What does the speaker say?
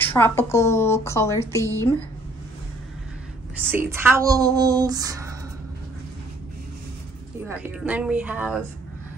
Tropical color theme. See towels. You have and then we have